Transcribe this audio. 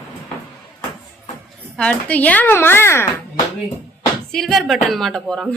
அடுத்து ஏமாமா silver button மாட்ட போறாங்க.